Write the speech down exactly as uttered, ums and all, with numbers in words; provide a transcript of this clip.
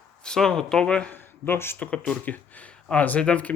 Все готове до штукатурки. А, зайдемо в кімнату.